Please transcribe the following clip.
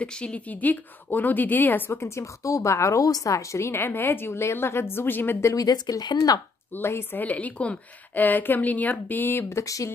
داكشي اللي في يديك ونوضي ديريها، سواء كنتي مخطوبه، عروسه، 20 عام هادي، ولا يلا غتزوجي مادة لويداتك الحنة. الله يسهل عليكم كاملين يا ربي بداكشي.